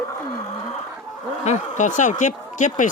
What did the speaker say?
อ่ะ ตอนเช้าเก็บไป